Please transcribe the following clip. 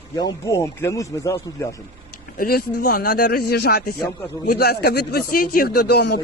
Я вам Богом клянусь, ми зараз тут ляжемо. Різдво, треба роз'їжджатися. Я вам кажу, Будь ласка, відпустіть їх додому.